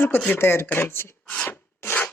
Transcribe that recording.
कतरी तयार करायची.